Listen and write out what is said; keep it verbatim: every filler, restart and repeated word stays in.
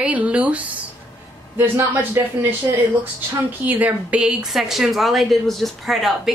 Very loose. There's not much definition. It looks chunky. They're big sections. All I did was just part out big.